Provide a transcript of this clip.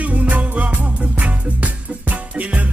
Do no wrong. In